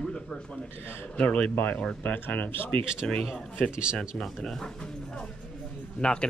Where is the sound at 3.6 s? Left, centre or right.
Right.